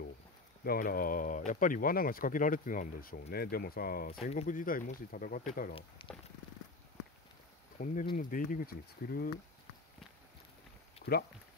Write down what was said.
だからやっぱり罠が仕掛けられてたんでしょうね。でもさ、戦国時代もし戦ってたらトンネルの出入り口に作る？暗っ。